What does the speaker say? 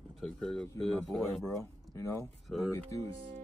Take care of your kids, my boy, bro. You know, we're gonna get through this.